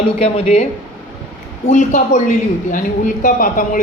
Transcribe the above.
तालुक्यामध्ये उल्का पडलेली होती आणि उल्कापातामुळे.